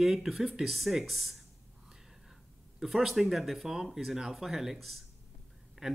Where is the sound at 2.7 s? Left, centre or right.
Centre.